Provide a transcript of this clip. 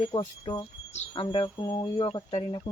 কষ্ট, আমরা কোনো ইয়ে করতে পারি না।